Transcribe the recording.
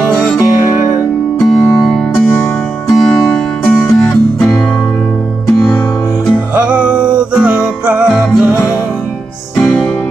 Again. All the problems.